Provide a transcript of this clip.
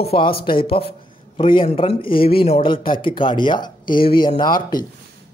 Fast type of reentrant AV nodal tachycardia, AVNRT.